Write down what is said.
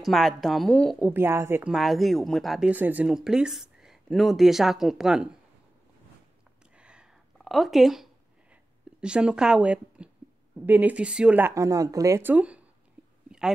Madanm ou oubyen avèk mari ou. Mwen pa bezwen di nou plis, nou deja konprann. Ok, jan nou ka wè benefis yo la an anglè tou.